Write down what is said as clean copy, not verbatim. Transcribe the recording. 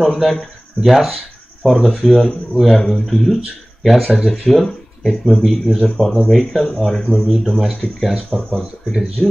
From that gas for the fuel, we are going to use gas as a fuel. It may be used for the vehicle or it may be domestic gas purpose it is used.